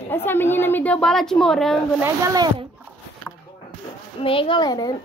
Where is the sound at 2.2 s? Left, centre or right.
Centre.